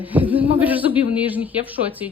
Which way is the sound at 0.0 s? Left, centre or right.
Centre.